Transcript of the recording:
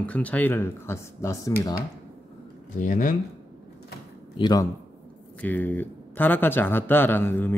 큰 차이를 났습니다. 그래서 얘는 이런 그 타락하지 않았다라는 의미.